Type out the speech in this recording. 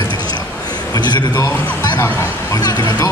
드리죠. 언제 들어도 편하고 언제 들어도.